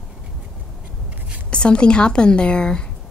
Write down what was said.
Something happened there.